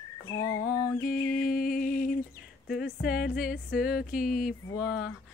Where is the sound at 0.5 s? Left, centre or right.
Left.